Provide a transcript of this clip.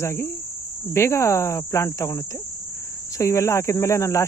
ಆಗಿ ಬೇಗ plant ತೊಗೊಳುತ್ತೆ. So ಇವೆಲ್ಲ ಹಾಕಿದ್ಮೇಲೆ ನಾನು ಲಾಸ್ಟ್.